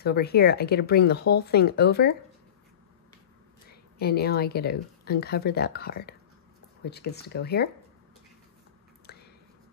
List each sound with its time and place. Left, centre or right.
0.0 s speech: left
4.0 s speech: left